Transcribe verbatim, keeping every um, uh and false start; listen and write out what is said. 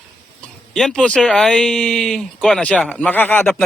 Yan po, sir, ay kuha na siya. Makaka-adapt na.